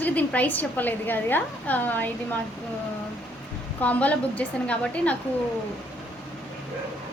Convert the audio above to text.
దీని ప్రైస్ చెప్పలేదు కదా, ఇది మాకు కాంబోలో బుక్ చేస్తాను కాబట్టి నాకు.